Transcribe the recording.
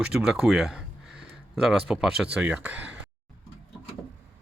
Tu brakuje. Zaraz popatrzę, co i jak.